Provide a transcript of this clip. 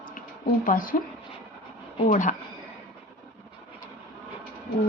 ओ पासून ओढा.